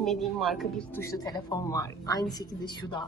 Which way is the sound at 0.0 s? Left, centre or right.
Centre.